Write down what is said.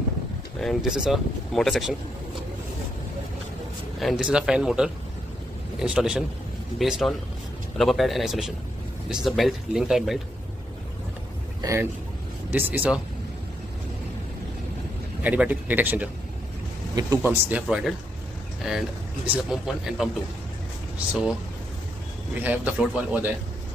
And this is a motor section, and this is a fan motor installation based on rubber pad and isolation. This is a belt, link type belt, and this is a adiabatic heat exchanger with two pumps they have provided, and this is a pump 1 and pump 2. So we have the float valve over there.